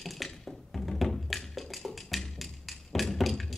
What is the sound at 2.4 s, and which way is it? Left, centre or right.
Music, centre.